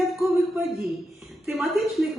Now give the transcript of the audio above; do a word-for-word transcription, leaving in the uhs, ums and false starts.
Святкових подій, тематичних.